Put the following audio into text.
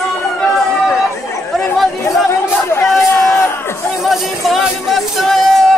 अरे माझी नवीन मागताय, अरे माझी बाण मागताय.